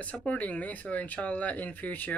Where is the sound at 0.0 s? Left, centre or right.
Left.